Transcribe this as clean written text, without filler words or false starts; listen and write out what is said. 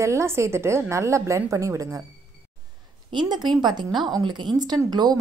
இதெல்லாம் சேர்த்துட்டு நல்லா பிளெண்ட் பண்ணி விடுங்க. இந்த க்ரீம் பார்த்திங்கன்னா உங்களுக்கு இன்ஸ்டன்ட் க்ளோ.